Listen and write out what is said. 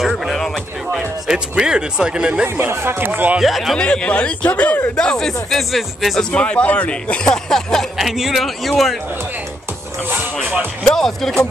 German, I don't like to drink beer. It's weird. It's like an enigma. Fucking vlog. Yeah, come here, buddy. Come here. No. This is my party. And you don't. You weren't. I'm disappointed. No, I was going to come.